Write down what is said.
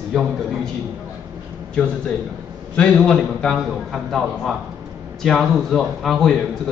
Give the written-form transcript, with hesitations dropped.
用一个滤镜，就是这个。所以如果你们刚刚有看到的话，加入之后，它会有这个。